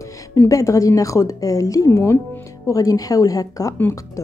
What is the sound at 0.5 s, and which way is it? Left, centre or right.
Speech, left.